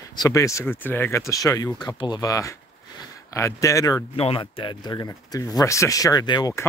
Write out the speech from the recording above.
So basically today I got to show you a couple of dead, or no, not dead. They're gonna rest assured they will come.